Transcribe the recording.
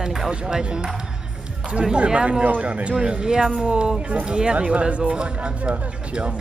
Nicht aussprechen. Guglielmo Guglieri oder so. Sag einfach Tiamo.